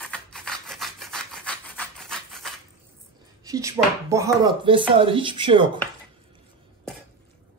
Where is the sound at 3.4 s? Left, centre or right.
Centre.